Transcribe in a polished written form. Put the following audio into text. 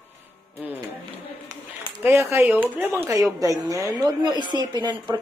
Kaya kayo, wag naman kayo ganyan. Huwag nyo isipin na.